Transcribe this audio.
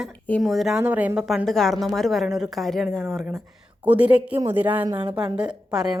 ഈ മുതിര എന്ന് പറയുമ്പോൾ പണ്ട് കാരണവന്മാർ പറയുന്ന ഒരു കാര്യമാണ് ഞാൻ ഓർക്കണത്. കുതിരയ്ക്ക് മുതിര എന്നാണ് പണ്ട് പറയണത്.